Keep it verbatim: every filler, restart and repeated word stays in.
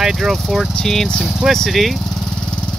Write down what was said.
Hydro fourteen Simplicity.